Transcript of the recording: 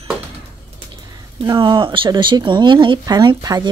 Nó sợ được sĩ cũng như là ít phải.